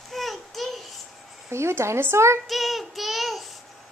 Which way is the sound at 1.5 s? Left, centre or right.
Right.